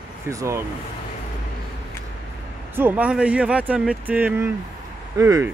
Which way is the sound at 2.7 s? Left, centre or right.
Centre.